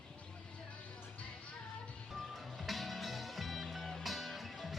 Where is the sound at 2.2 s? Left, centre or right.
Centre.